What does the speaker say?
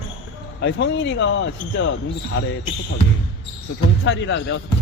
아니, 성일이가 진짜 농구 잘해, 똑똑하게. 저 경찰이랑 내가 봤을 때.